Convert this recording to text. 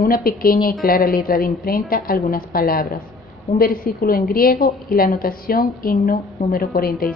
Una pequeña y clara letra de imprenta algunas palabras, un versículo en griego y la anotación himno número 45.